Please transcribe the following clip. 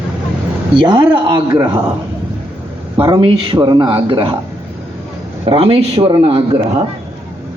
ಯಾರ ಆಗ್ರಹ? ಪರಮೇಶ್ವರನ ಆಗ್ರಹ, ರಾಮೇಶ್ವರನ ಆಗ್ರಹ.